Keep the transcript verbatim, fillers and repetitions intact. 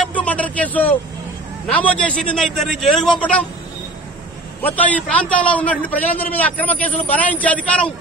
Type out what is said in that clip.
Murder case నమోదు చేసి నిన్న ఇద్దరిని జైలుకు పంపడం, మొత్తం ఈ ప్రాంతంలో ఉన్నటువంటి ప్రజలందరి మీద అక్రమ కేసులు బనాయించే అధికారం.